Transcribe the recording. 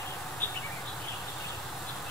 (no speech)